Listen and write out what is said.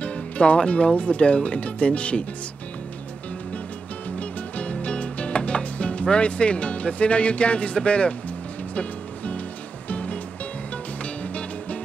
Thaw and roll the dough into thin sheets. Very thin. The thinner you can is the better.